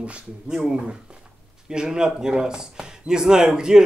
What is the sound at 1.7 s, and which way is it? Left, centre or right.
A man's voice, centre.